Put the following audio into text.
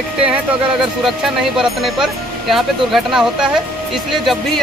देखते हैं तो अगर सुरक्षा नहीं बरतने पर यहाँ पे दुर्घटना होता है। इसलिए जब भी।